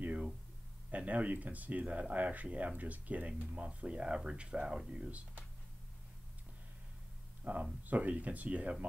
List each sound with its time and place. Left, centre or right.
0.0 s a sound: right
0.9 s speech: right
7.5 s speech: right